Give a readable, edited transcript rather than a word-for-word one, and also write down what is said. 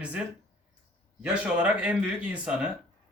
Yaş olarak en büyük insanı.